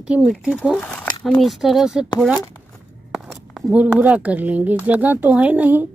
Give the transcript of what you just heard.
की मिट्टी को हम इस तरह से थोड़ा भुरभुरा कर लेंगे। जगह तो है नहीं।